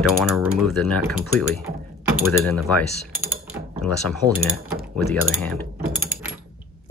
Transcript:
Don't want to remove the nut completely with it in the vise, unless I'm holding it with the other hand.